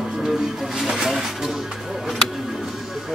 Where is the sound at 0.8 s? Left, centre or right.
Centre.